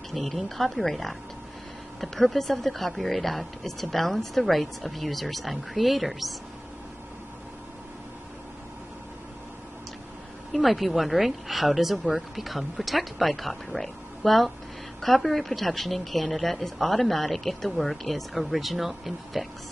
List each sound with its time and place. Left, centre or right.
0.1 s speech: centre
10.5 s speech: centre